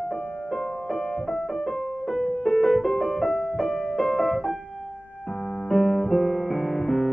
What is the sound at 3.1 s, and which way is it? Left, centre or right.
Music, centre.